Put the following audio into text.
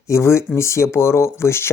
І ви, місьє Пуаро, весь